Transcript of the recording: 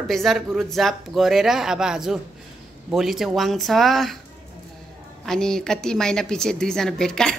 बेजार गुरु जाप गरेर अब आज भोलि चाहिँ वाङ छ। अनि कति महिना पछि दुईजना भेटघाट।